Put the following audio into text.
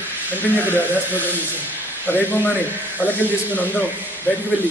Continue dance programme చేశారు. అది అయిపోగానే పలకలు తీసుకుని అందరం బయటకు వెళ్ళి.